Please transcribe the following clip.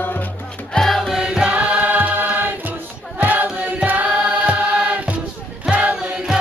Alegrai-vos, alegrai-vos, alegrai-vos.